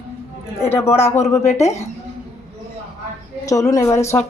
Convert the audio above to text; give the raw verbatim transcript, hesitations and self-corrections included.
এটা বড়া করবো বেটে। চলুন এবারে সব।